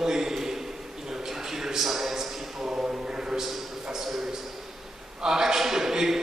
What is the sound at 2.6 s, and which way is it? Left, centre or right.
A man's voice, right.